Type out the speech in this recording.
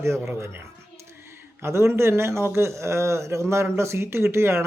കുറവ് തന്നെയാണ്. അതുകൊണ്ട് തന്നെ നമുക്ക് ഒന്നോ രണ്ടോ സീറ്റ് കിട്ടുകയാണ്.